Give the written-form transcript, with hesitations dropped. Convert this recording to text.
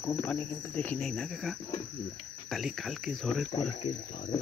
Company কিন্তু দেখি নাই না কাকা, তাহলে কালকে ঝড়ের পরে।